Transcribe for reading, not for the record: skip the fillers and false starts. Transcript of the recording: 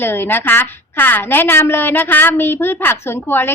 เลยนะคะ ค่ะ แนะนำเลยนะคะ มีพืชผักสวนครัว